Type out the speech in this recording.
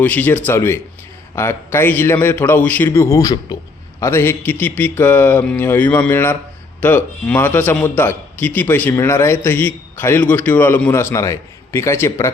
Procedure चालू आहे. काही जिल्ह्यामध्ये थोडा उशीर बी होऊ शकतो. आता हे किती पीक विमा मिळणार, तर महत्त्वाचा मुद्दा किती पैसे मिळणार आहे, तर ही खालील गोष्टीवर अवलंबून असणार आहे. पिकाचे प्रकार.